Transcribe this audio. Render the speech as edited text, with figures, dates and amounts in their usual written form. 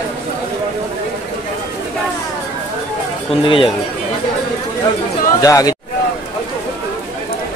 কোন দিকে যাবি? যা আগে।